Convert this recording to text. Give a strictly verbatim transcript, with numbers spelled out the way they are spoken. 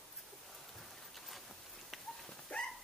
(no speech)